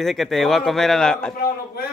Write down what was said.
Dice que te llegó a comer a la...